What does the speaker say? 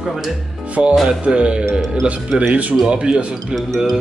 Gør man det? For at ellers så bliver det hele suget op i, og så bliver det lavet.